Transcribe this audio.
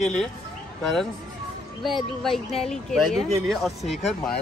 के लिए, करण वैज्ञानिक के लिए और शेखर।